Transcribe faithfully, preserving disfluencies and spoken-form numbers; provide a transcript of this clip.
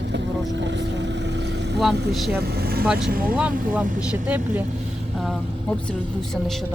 Ворожого обстрілу. Уламки ще бачимо, уламки, уламки ще теплі. Е, Обстріл відбувся нещодавно.